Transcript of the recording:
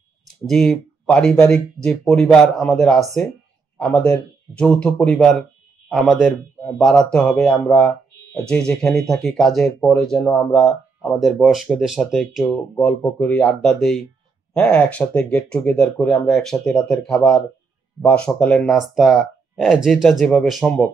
যে পারিবারিক যে পরিবার আমাদের আছে, আমাদের যৌথ পরিবার আমাদের বাড়াতে হবে। আমরা যে যেখানেই থাকি কাজের পরে যেন আমরা আমাদের বয়স্কদের সাথে একটু গল্প করি, আড্ডা দেই, হ্যাঁ, একসাথে গেট টুগেদার করে আমরা একসাথে রাতের খাবার বা সকালের নাস্তা, হ্যাঁ, যেটা যেভাবে সম্ভব।